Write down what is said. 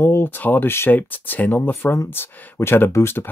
TARDIS-shaped tin on the front, which had a booster